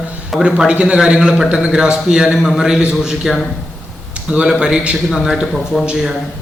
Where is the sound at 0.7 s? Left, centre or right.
Right.